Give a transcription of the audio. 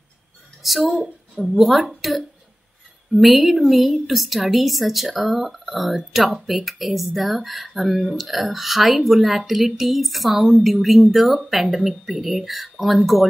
So what made me to study such a topic is the high volatility found during the pandemic period on gold.